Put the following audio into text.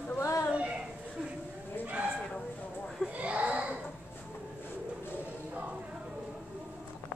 Hello?